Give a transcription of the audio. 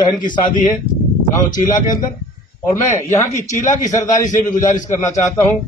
बहन की शादी है गांव चीला के अंदर, और मैं यहाँ की चीला की सरदारी से भी गुजारिश करना चाहता हूँ।